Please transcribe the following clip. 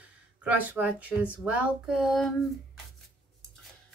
Cross watchers, welcome.